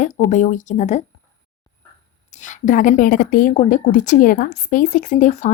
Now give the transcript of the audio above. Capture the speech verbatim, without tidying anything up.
ഉപയോഗിക്കുന്നത്. ഡ്രാഗൺ പേടകത്തെയും കൊണ്ട് കുതിച്ചുയരുക സ്പേസ് എക്സിന്റെ.